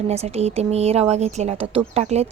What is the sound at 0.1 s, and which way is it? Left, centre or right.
A woman's voice, right.